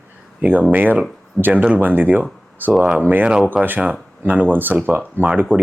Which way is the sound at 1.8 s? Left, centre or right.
Right.